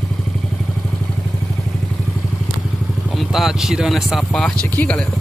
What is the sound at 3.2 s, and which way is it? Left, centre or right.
Speech, centre.